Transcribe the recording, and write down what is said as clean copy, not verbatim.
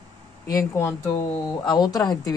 Y en cuanto a otras actividades.